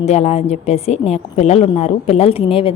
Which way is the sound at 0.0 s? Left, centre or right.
Left.